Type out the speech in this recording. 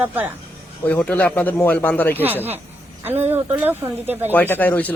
পাড়া। ওই হোটেলে আপনাদের মোবাইল বান্ধা রেখেছেন? হ্যাঁ, আমি ওই হোটেলেও ফোন দিতে পারি। কয় টাকায় রয়েছিল?